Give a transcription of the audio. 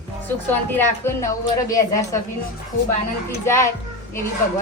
સુખ શાંતિ રાખવું, નવું વર્ષ 2026નું ખૂબ આનંદથી જાય એવી ભગવાન.